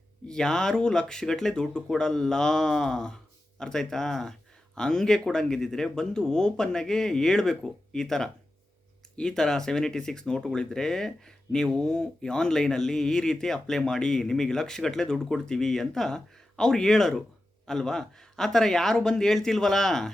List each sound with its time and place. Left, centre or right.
0.3 s speech: centre